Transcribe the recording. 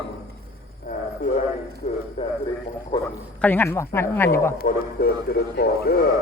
เพื่อให้เกิดสิริมงคล เขาอย่างงั้นบ่ งานอยู่บ่ ขอเรียนเชิญเจริญพรเด้อ